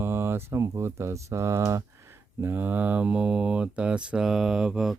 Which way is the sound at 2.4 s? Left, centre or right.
Right.